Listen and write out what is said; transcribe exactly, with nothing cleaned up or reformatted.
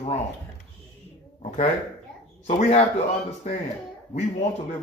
Wrong. Okay? So we have to understand, we want to live.